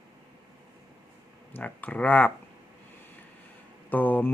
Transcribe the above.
นะครับ ต่อ